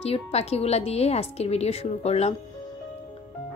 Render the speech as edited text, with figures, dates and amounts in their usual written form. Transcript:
Cute পাখিগুলা দিয়ে আজকের video শুরু করলাম।